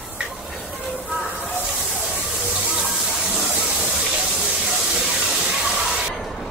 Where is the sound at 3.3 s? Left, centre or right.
Centre.